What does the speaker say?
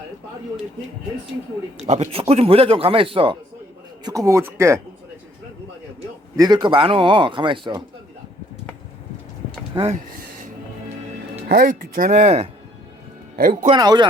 파리올림픽, 헬싱키 올림픽. 앞에 축구 좀 보자. 좀 가만히 있어. 축구 보고 줄게. 본선에 진출한 루마니아고요. 니들 거 많어. 가만히 있어. 아이, 아이 귀찮아. 애국가 나오잖아.